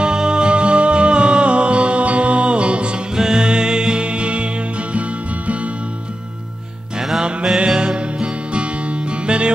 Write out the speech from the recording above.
To Maine, and I met many.